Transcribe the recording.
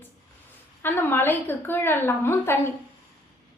அந்த மலைக்கு கீழெல்லாமும் தண்ணி.